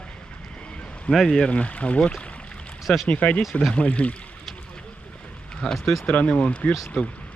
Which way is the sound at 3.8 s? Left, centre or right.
Left.